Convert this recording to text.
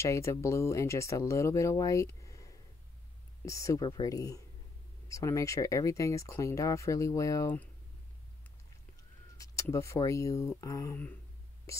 Shades of blue and just a little bit of white. Super pretty. Just want to make sure everything is cleaned off really well before you